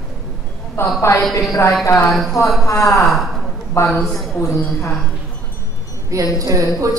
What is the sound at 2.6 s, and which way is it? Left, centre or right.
Speech, left.